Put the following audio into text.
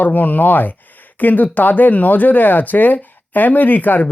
নয়, কিন্তু তাদের নজরে আছে আমেরিকার।